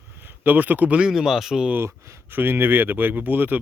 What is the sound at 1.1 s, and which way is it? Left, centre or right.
Speech, centre.